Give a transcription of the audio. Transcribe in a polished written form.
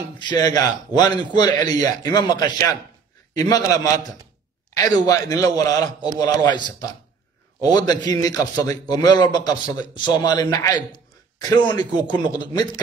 Sheegaa, waan idinku welceliyaa, ima maqashaan, imaqla. Maanta cadow baa idinla walaala ood walaalo haysataan oo waddankiinnii qabsaday oo meel walba qabsaday. Soomaali nacayb chronic uu ku noqday mid.